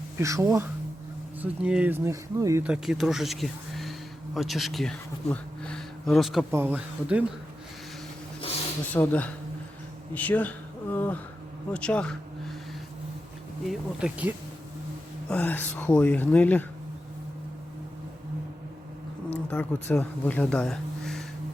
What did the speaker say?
Пішло з однієї з них, ну і такі трошечки очажки. От ми розкопали один. Ось сюди ще очаг. І отакі сухої гнилі. Так оце виглядає.